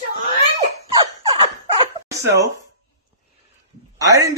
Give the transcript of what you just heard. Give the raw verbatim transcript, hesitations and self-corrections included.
Myself. I didn't.